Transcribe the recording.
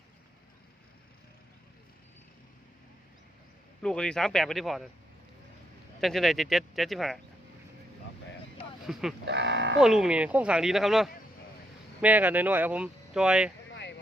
ลูกก็สิ38ไปที่พอจังจะได้77 75โอ้ลูกนี่โครงสร้างดีนะครับเนาะ แม่กันน้อยๆครับผมจอย